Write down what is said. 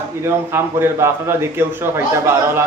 এরকম কাম করিয়ার বা আপনারা দেখিয়া উৎসাহ পাইতা বা আরো।